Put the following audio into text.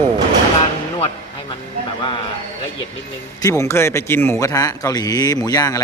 แล้วก็นวดให้มันแบบว่าละเอียดนิดนึง ที่ผมเคยไปกินหมูกระทะเกาหลีหมูย่างอะไร